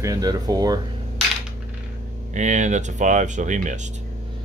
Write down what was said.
Pinned at a 4. And that's a 5, so he missed.